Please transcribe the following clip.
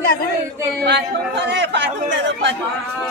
Phathung phang e, phathung da lo, phathung.